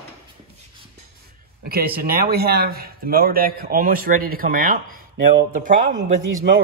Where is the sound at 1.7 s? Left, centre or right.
Right.